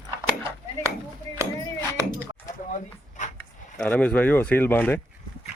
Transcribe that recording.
આ રમેશભાઈ જો સીલ બાંધે.